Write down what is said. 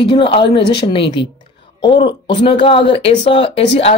Regional organisation नहीं थी। और उसने कहा अगर ऐसी।